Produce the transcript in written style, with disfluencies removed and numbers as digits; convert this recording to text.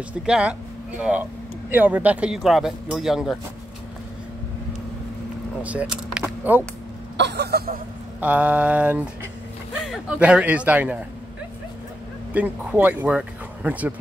The gap. Oh. Yeah, Rebecca, you grab it. You're younger. That's it. Oh. And there it is down there. Didn't quite work according to